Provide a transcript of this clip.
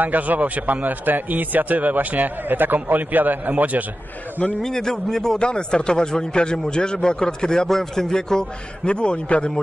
Zaangażował się Pan w tę inicjatywę właśnie taką Olimpiadę Młodzieży? No mi nie było dane startować w Olimpiadzie Młodzieży, bo akurat kiedy ja byłem w tym wieku, nie było Olimpiady